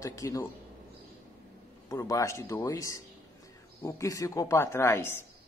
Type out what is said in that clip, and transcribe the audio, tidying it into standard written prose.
Aqui por baixo de dois. O que ficou para trás,